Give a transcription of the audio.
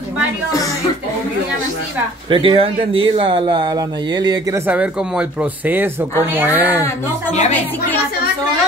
Varios, ¿cómo se llama? Así va. Pero es que yo entendí la Nayeli, ella quiere saber cómo el proceso, cómo es. No, como que si quiere.